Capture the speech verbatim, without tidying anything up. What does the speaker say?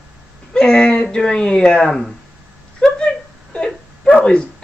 Eh, doing a, um, something that probably is.